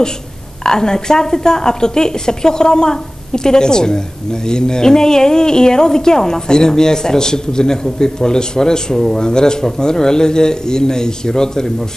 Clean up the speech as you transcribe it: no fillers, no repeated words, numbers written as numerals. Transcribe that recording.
Ανεξάρτητα από το σε ποιο χρώμα υπηρετούν. Έτσι είναι. Ναι, είναι ιερό δικαίωμα. Είναι μια έκφραση που την έχω πει πολλές φορές. Ο Ανδρέας Παπανδρέου έλεγε είναι η χειρότερη μορφή.